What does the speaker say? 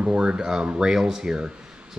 Board rails here. So